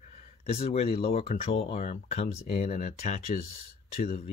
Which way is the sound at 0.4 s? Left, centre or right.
Left.